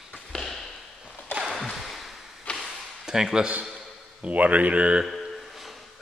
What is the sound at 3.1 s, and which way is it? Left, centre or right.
Speech, centre.